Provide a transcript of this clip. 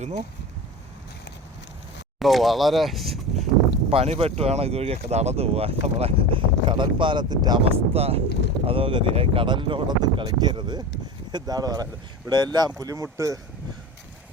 വളരെ പണിപ്പെട്ട് വേണം ഇതുവഴിയൊക്കെ നടന്നു പോകാൻ. നമ്മളെ കടൽപ്പാലത്തിന്റെ അവസ്ഥ അതോ ഗതിയായി. കടലിനോടൊന്നും കളിക്കരുത് എന്നാണ് പറയുന്നത്. ഇവിടെ എല്ലാം പുലിമുട്ട്.